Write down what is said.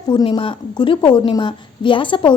పూర్ణిమ, గురు పౌర్ణిమ, వ్యాస.